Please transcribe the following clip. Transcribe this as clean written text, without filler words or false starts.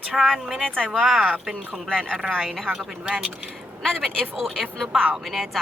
ทรันไม่แน่ใจว่าเป็นของแบรนด์อะไรนะคะ ก็เป็นแว่น น่าจะเป็น FOF หรือเปล่าไม่แน่ใจ